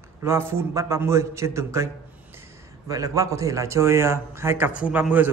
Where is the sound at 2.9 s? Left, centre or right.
Centre.